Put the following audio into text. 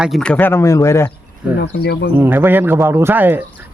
กินกาแฟน้ำมันรวยเด้อ เราคนเดียวเบิ่ง ให้บ่เห็นก็บอกลูกชาย